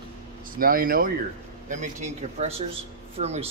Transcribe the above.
So now you know your M18 compressors firmly